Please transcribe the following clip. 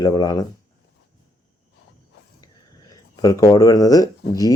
Available ആണ്. ഇപ്പോൾ code വരുന്നത് G.